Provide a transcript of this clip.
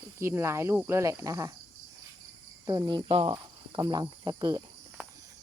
กินหลายลูกแล้วแหละนะคะ ต้นนี้ก็กำลังจะเกิด